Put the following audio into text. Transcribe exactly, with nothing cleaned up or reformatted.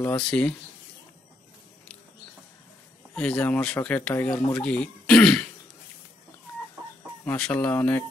ভালো আছি। এই যে আমার শখের টাইগার মুরগি, মাশাআল্লাহ অনেক।